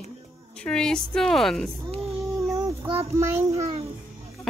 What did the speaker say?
Three stones. No, grab my hand.